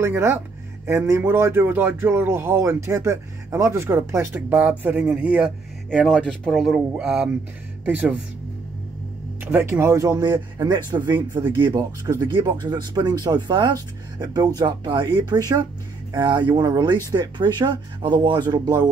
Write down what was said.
It up, and then what I do is I drill a little hole and tap it, and I've just got a plastic barb fitting in here, and I just put a little piece of vacuum hose on there, and that's the vent for the gearbox, because the gearbox, as it's spinning so fast, it builds up air pressure. You want to release that pressure, otherwise it'll blow.